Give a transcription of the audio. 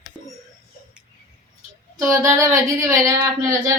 তো দাদা ভাই, দিদি ভাইরা, আপনারা যারা।